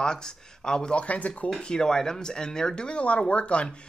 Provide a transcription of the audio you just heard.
Box with all kinds of cool keto items, and they're doing a lot of work on